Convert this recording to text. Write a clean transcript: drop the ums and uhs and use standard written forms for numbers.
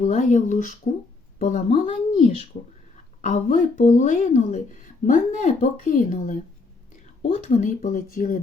Була я в лужку, поламала ніжку, а ви полинули, мене покинули. От вони й полетіли.